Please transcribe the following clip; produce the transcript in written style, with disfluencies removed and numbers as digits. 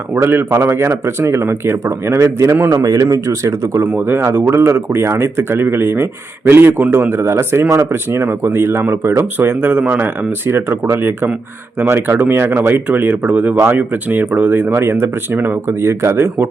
உடலில் பல வகையான பிரச்சனைகள் நமக்கு ஏற்படும். எனவே தினமும் நம்ம எலுமிச்சை ஜூஸ் எடுத்துக்கொள்ளும் போது அது உடலில் இருக்கக்கூடிய அனைத்து கழிவுகளையுமே வெளியே கொண்டு வந்துறதால செரிமான பிரச்சனையே நமக்கு வந்து இல்லாமல் போயிடும். ஸோ எந்த விதமான சீரற்ற குடல் இயக்கம், இந்த மாதிரி கடுமையான வயிற்று வலி ஏற்படுவது, வாயு பிரச்சனை ஏற்படுவது, இந்த மாதிரி எந்த பிரச்சனையுமே நமக்கு வந்து இருக்காது.